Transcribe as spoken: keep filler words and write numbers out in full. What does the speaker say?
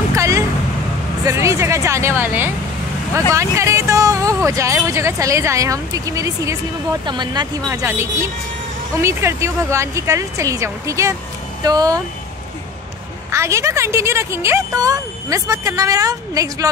कल ज़रूरी जगह जाने वाले हैं, भगवान करे तो वो हो जाए, वो जगह चले जाएं हम, क्योंकि मेरी सीरियसली में बहुत तमन्ना थी वहाँ जाने की। उम्मीद करती हूँ भगवान की कल चली जाऊँ, ठीक है। तो आगे का कंटिन्यू रखेंगे, तो मिस मत करना मेरा नेक्स्ट ब्लॉग।